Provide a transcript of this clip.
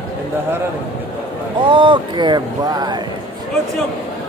Bendahara dengan ketua. Oke, baik. Oh, siap.